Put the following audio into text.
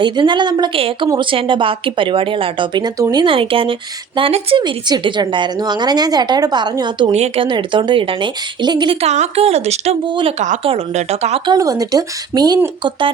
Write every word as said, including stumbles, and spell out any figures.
ഇതിന്നലെ നമ്മൾ കേക്ക് മുറിച്ചതിന്റെ ബാക്കി പരിപാടികളാട്ടോ. പിന്നെ തുണി നനയ്ക്കാൻ നനച്ച് വിരിച്ചിട്ടിട്ടുണ്ടായിരുന്നു. അങ്ങനെ ഞാൻ ചേട്ടായിയോട് പറഞ്ഞു, ആ തുണിയൊക്കെ ഒന്ന് എടുത്തോണ്ട് ഇടണേ, ഇല്ലെങ്കിൽ കാക്കകളത് ഇഷ്ടംപോലെ കാക്കകളുണ്ട് കേട്ടോ. കാക്കകൾ വന്നിട്ട് മീൻ കൊത്താൻ.